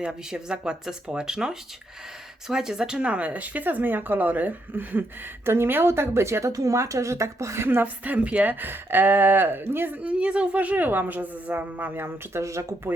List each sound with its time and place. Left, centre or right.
0.0 s speech: centre; by 6.5 s right
6.5 s speech: right
7.8 s speech: right
8.5 s speech: right
10.0 s speech: centre
11.9 s speech: right
12.4 s speech: right